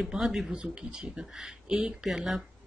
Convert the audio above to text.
बाद भी वुज़ू कीजिएगा। एक प्याला।